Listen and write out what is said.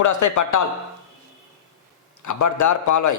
వస్తాయి పట్టాలు. ఖబర్దార్ పాలోయ్.